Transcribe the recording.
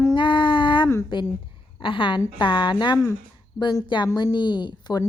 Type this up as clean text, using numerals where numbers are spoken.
งามๆ เป็นอาหารตานำ เบิ่งจ้า มื้อนี้ฝน